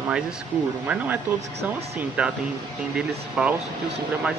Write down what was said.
Mais escuro, mas não é todos que são assim, tá? Tem deles falso que o símbolo é mais